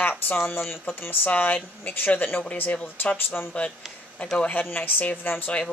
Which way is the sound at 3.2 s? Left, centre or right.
Left.